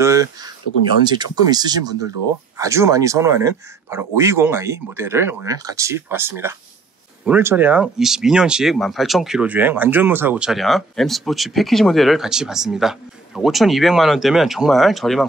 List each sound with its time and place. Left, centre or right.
0.0 s speech: centre